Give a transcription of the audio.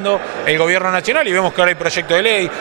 El gobierno nacional, y vemos que ahora hay proyecto de ley.